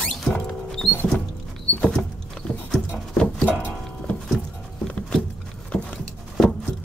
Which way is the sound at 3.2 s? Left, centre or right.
Centre.